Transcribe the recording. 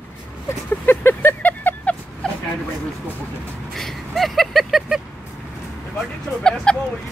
If I get you a basketball, will you